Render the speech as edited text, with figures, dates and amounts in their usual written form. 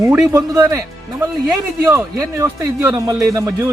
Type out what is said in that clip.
ಕೂಡಿ ಬಂದುದಾನೆ. ನಮ್ಮಲ್ಲಿ ಏನಿದೆಯೋ, ಏನು ವ್ಯವಸ್ಥೆ ಇದೆಯೋ ನಮ್ಮಲ್ಲಿ, ನಮ್ಮ.